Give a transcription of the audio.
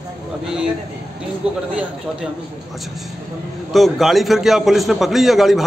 अभी 3 को कर दिया, चौथे हम। अच्छा, तो गाड़ी फिर क्या पुलिस ने पकड़ी या गाड़ी?